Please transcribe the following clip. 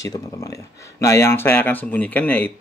Teman-teman ya. Nah, yang saya akan sembunyikan yaitu